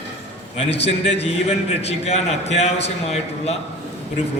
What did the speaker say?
മനുഷ്യൻ്റെ ജീവൻ രക്ഷിക്കാൻ അത്യാവശ്യമായിട്ടുള്ള ഒരു.